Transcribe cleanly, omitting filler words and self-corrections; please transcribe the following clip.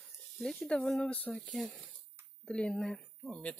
Плети довольно высокие, длинные. Ну,